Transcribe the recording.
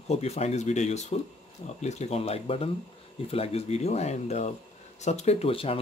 Hope you find this video useful. Please click on like button if you like this video, and subscribe to our channel.